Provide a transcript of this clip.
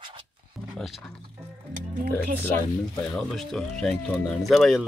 Başladık. Evet, slime'ımız bayağı oluştu. Renk tonlarınıza bayıldım.